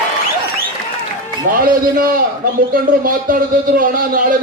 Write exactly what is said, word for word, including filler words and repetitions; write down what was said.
ನಾಳೆ ದಿನ ನಮ್ಮ ಮುಖಂಡರು ಮಾತನಾಡ್ತಿದ್ರು, ಹಣ ನಾಳೆ.